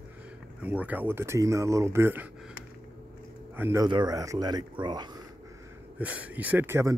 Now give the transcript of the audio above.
And work out with the team in a little bit. I know they're athletic, bro. He said Kevin